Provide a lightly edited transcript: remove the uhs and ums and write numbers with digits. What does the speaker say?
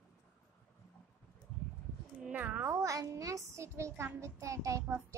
Now, and next it will come with a type of